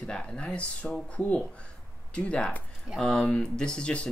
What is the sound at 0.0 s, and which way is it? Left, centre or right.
Speech, centre.